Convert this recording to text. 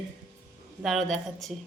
দাঁড়াও দেখাচ্ছি।